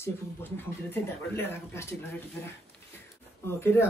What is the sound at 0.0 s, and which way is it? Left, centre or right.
Speech, centre.